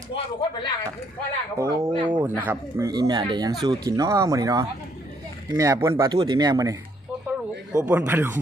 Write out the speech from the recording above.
โอ้ นะครับ อีแม่ได้หยังสู่กินเนาะมื้อนี้เนาะ อีแม่ป่นปลาทูติแม่มื้อนี้ ป่นปลาดุก โอ้ ป่นปลาดุก